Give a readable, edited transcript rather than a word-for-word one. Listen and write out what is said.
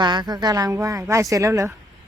เขากำลังไหว้ไหว้เสร็จแล้วเหรอ?